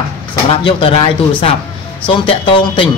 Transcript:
សម្រាប់យកទៅរាយទូរស័ព្ទសូមតាក់ទងទិញ។